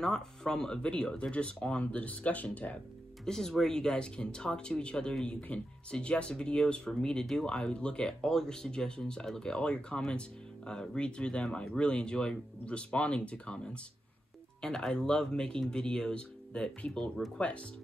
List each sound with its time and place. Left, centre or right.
0.0 s speech: centre; by 2.8 s left
3.3 s speech: centre
14.6 s speech: centre